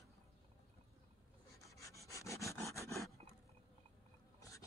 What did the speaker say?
(no speech)